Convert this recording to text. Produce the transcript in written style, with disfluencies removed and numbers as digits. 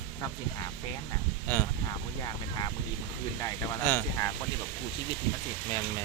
ซ้ำสิหาแฟนน่ะ เออ มันหาบ่ยากเป็นหามื้อนี้มื้อคืนได้แต่ว่า เออ สิหาคนที่แบบคู่ชีวิตที่มันสิ แม่นแม